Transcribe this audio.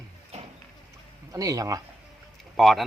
อันนี้หยังอะ ปอด